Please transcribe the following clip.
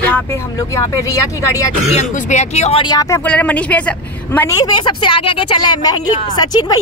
यहाँ पे हम लोग, यहाँ पे रिया की गाड़ी आ चुकी है, अंकुश भैया की, और यहाँ पे हमको लग रहा है मनीष भैया सबसे आगे आगे चला है, महंगी सचिन।